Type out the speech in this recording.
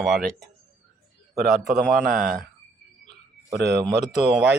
வாழை ஒரு அற்புதமான ஒரு மருத்துவம் வாய்ந்த.